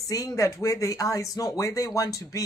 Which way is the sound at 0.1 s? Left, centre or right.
Left.